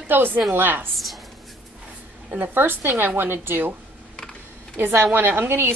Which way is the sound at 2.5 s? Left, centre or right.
Right.